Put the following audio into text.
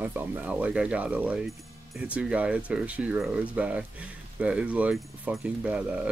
My thumb now. Like, I gotta, like, Hitsugaya Toshiro is back. That is, like, fucking badass.